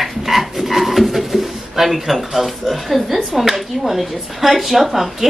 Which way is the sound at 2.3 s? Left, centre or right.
Centre.